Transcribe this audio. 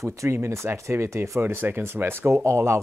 With 3 minutes activity, 30 seconds rest. Go all out.